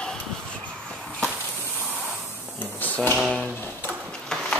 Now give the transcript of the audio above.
Inside.